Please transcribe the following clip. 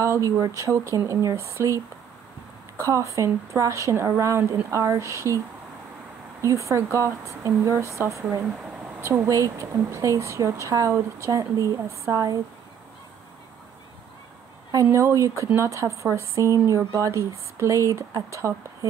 While you were choking in your sleep, coughing, thrashing around in our sheet, you forgot in your suffering to wake and place your child gently aside. I know you could not have foreseen your body splayed atop.